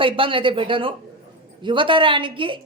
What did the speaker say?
ఇబ్బందులు అయితే పెట్టను. యువతరానికి.